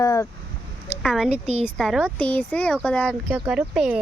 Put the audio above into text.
అవన్నీ తీస్తారు. తీసి ఒకదానికి ఒకరు.